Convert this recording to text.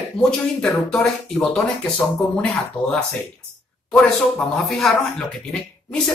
muchos interruptores y botones que son comunes a todas ellas. Por eso vamos a fijarnos en lo que tiene mi